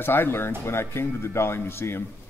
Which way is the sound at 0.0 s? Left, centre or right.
Left.